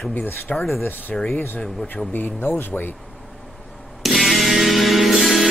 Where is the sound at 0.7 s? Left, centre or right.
Left.